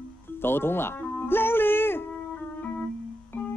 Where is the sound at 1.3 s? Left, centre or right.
Left.